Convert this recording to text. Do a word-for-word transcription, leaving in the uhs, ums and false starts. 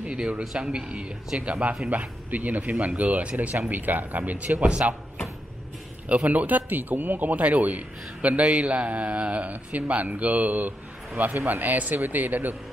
Thì đều được trang bị trên cả ba phiên bản. Tuy nhiên là phiên bản G sẽ được trang bị cả cảm biến trước và sau. Ở phần nội thất thì cũng có một thay đổi gần đây là phiên bản G và phiên bản E xê vê tê đã được.